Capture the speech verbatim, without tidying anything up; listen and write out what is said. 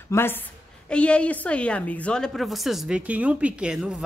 Mas, e é isso aí, amigos. Olha para vocês verem que em um pequeno